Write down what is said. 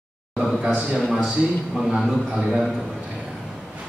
Bekasi yang masih menganut aliran kepercayaan.